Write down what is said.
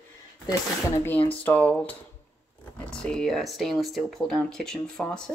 This is going to be installed. It's a stainless steel pull-down kitchen faucet.